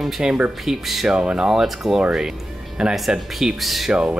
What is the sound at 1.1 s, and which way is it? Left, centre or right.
Speech, right.